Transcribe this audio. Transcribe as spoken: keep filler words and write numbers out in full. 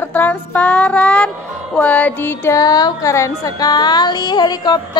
Transparan. Wadidaw, keren sekali helikopter.